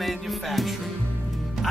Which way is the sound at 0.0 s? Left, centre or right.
Centre.